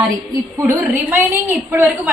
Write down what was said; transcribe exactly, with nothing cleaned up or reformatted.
మరి ఇప్పుడు రిమైనింగ్ ఇప్పటి వరకు.